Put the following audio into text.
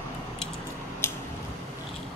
(no speech)